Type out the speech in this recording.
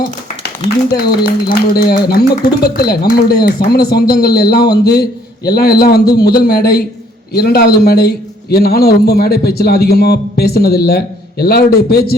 இந்த ஒரு நம்மளுடைய நம்ம குடும்பத்தில் நம்மளுடைய சமண சொந்தங்கள் எல்லாம் வந்து எல்லாம் வந்து முதல் மேடை, இரண்டாவது மேடை. நானும் ரொம்ப மேடை பேச்செல்லாம் அதிகமாக பேசுனதில்லை. எல்லாருடைய பேச்சு.